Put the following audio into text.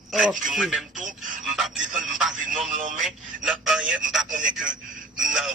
Sa di ke mwen menm tou, m pap desann, m pa vle non m lonmen nan anyen, m pa konnen ke m nan.